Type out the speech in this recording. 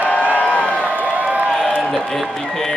And it became